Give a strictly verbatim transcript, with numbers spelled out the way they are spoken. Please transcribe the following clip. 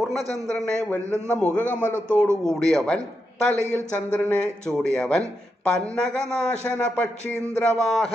പൂർണ്ണചന്ദ്രനെ വെല്ലുന്ന മുഖകമലത്തോടു കൂടിയവൻ, തലയിൽ ചന്ദ്രനെ ചൂടിയവൻ, പന്നകനാശന പക്ഷീന്ദ്രവാഹ.